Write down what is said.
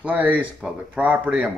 Place, public property. I'm